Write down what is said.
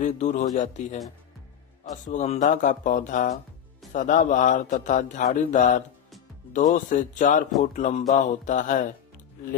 भी दूर हो जाती है। अश्वगंधा का पौधा सदाबहार तथा झाड़ीदार 2 से 4 फुट लंबा होता है।